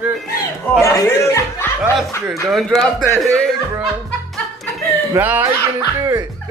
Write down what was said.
Oh, Oscar, don't drop that egg, bro. Nah, you going to do it.